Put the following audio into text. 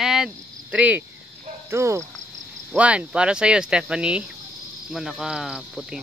And 3, 2, 1. Para sa'yo, Stephanie. Mo nakaputi.